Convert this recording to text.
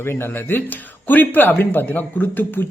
நல்லது. குறிப்பு அப்படின்னு பார்த்தீங்கன்னா குருத்து பூச்சி.